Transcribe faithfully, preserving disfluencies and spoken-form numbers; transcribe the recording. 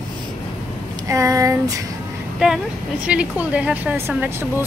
And then it's really cool, they have uh, some vegetables.